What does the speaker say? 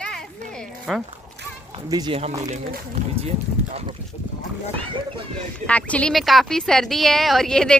हाँ लीजिए, हम नहीं लेंगे, लीजिए। एक्चुअली में काफ़ी सर्दी है और ये देखो।